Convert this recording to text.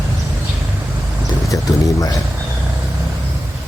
ดูเจ้าตัวนี้มา